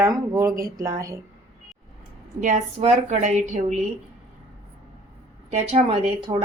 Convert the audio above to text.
ग्राम गूळ घेतला आहे. गॅसवर कढई ठेवली, त्याच्यामध्ये थोडा.